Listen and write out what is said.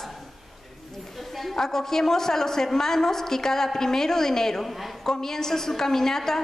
Acogemos a los hermanos que cada 1 de enero comienza su caminata.